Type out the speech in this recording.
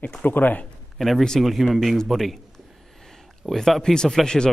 एक टुकड़ा है in every single human being's body. If that piece of flesh is